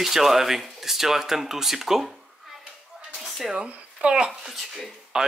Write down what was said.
Chtěla, Evi? Ty jsi chtěla tu sypkou? Asi jo. Oh, počkej. A.